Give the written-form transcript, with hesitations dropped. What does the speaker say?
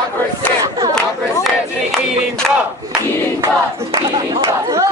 Awkward stare to the eating club. Eating club, eating club.